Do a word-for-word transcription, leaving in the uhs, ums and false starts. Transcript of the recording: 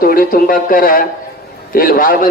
ಉಡಿ ತುಂಬಾಕರ ಇಲ್ಲಿ ಭಾಳ ಮಂದಿ.